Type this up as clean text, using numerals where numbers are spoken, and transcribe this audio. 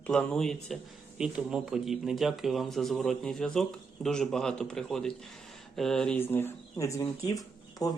Планується і тому подібне. Дякую вам за зворотній зв'язок. Дуже багато приходить різних дзвінків.